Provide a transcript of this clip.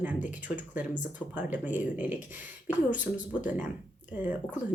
Dönemdeki çocuklarımızı toparlamaya yönelik. Biliyorsunuz bu dönem okul